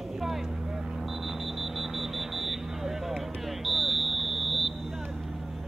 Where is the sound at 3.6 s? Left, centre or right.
Centre.